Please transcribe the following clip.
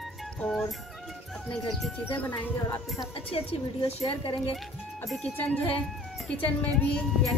और अपने घर की चीज़ें बनाएंगे और आपके साथ अच्छी अच्छी वीडियो शेयर करेंगे। अभी किचन जो है, किचन में भी यानी।